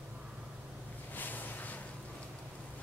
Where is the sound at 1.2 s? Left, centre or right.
Left.